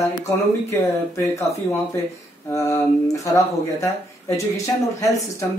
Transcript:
Economic पे काफ़ी वहाँ पे ख़राब हो गया था। एजुकेशन और हेल्थ सिस्टम।